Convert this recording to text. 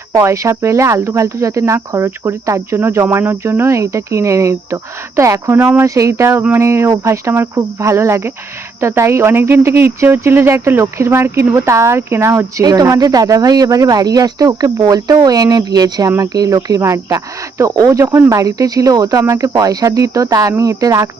পয়সা পেলে আলতু ফালতু যাতে না খরচ করি তার জন্য জমানোর জন্য এইটা কিনে নিত। তো এখনও আমার সেইটা মানে অভ্যাসটা আমার খুব ভালো লাগে। তো তাই অনেক দিন থেকে ইচ্ছে হচ্ছিলো যে একটা লক্ষ্মীর ভাঁড় কিনবো, তা আর কেনা হচ্ছিল না। তোমাদের দাদাভাই এবারে বাড়ি আসতে ওকে বলতে ও এনে দিয়েছে আমাকে এই লক্ষ্মীর ভাঁড়টা। তো ও যখন বাড়িতে ছিল ও তো আমাকে পয়সা দিত, তা আমি এতে রাখতাম।